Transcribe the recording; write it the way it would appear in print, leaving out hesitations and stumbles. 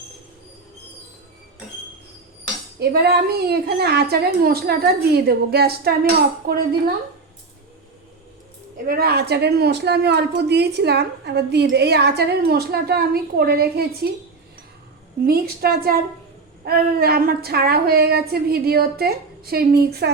এবারে আমি এখানে আচারের মশলাটা দিয়ে দেবো। গ্যাসটা আমি অফ করে দিলাম। এবারে আচারের মশলা আমি অল্প দিয়েছিলাম, আবার দিয়ে এই আচারের মশলাটা আমি করে রেখেছি। মিক্সড আচার আমার ছাড়া হয়ে গেছে ভিডিওতে, সেই মিক্স।